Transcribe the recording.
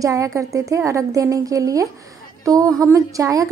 जाया करते थे अर्घ देने के लिए। तो हम जाया।